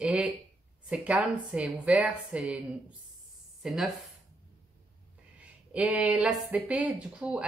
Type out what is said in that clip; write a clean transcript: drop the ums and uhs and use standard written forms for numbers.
Et c'est calme, c'est ouvert, c'est neuf. Et l'as d'épée, du coup,